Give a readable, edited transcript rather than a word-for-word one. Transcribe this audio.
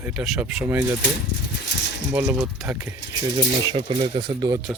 এটা সবসময় যাতে বলবৎ থাকে সেজন্য সকলের কাছে দোয়া।